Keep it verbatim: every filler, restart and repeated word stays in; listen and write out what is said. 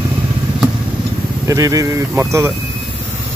ಇರಿ ಇರಿ ಇರಿ, ಮರ್ತದ.